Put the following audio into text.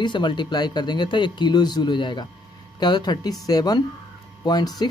से मल्टीप्लाई कर देंगे तो ये किलो जूल हो जाएगा। क्या होता है 37.6।